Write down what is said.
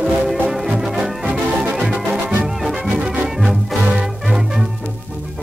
(no speech)